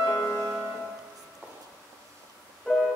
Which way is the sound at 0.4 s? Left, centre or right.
Right.